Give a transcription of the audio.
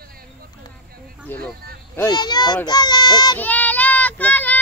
Yellow. Hey, yellow color. Yellow color.